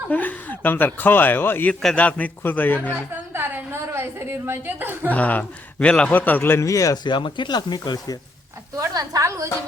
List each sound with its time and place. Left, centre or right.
0.1 s speech: centre
2.9 s a woman's voice: right
5.1 s a man's voice: centre; by 8.1 s left
8.9 s a sound: right